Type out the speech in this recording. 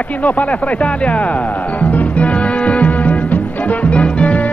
Aqui no Palestra Itália.